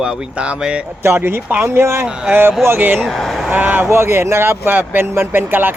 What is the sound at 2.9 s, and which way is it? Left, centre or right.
Speech, centre.